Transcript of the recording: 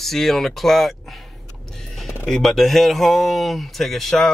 See it on the clock. We about to head home, take a shower.